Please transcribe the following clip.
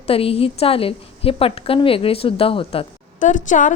तरीही चालेल, हे पटकन वेगळेसुद्धा होतात. तर 4.